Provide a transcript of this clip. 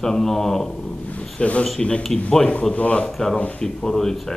Jednostavno se vrši neki bojkot dolaska romskih porodica.